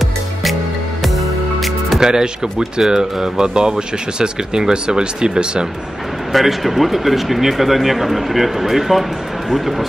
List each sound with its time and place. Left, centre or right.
0.0 s music: centre
2.0 s speech: right
6.3 s speech: centre